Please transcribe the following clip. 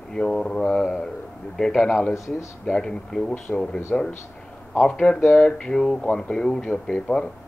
your data analysis that includes your results. After that, you conclude your paper.